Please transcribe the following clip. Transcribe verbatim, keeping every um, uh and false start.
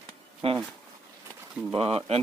হ্যাঁ, বা।